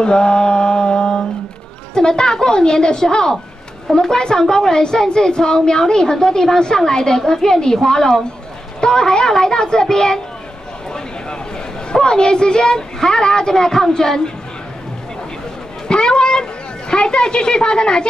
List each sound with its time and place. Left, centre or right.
0.0 s mantra: left
2.0 s a woman's voice: left
11.9 s a woman's voice: left
15.9 s children playing: left
16.9 s a woman's voice: left